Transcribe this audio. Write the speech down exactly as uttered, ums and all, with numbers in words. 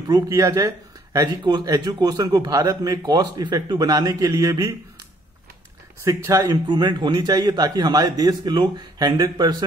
Improve किया जाए। Education को भारत में कॉस्ट इफेक्टिव बनाने के लिए भी शिक्षा इंप्रूवमेंट होनी चाहिए ताकि हमारे देश के लोग हंड्रेड परसेंट।